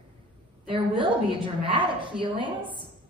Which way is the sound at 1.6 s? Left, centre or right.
Centre.